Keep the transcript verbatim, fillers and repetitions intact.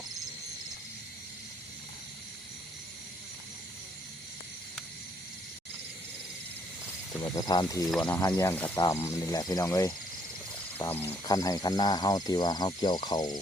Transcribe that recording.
แต่ว่าสถานที่ว่าเฮาหาแย่งก็ตามนี่แหละพี่น้องเอ้ย ตามคันไห้คันหน้าเฮาที่ว่าเฮาเกี่ยวเขา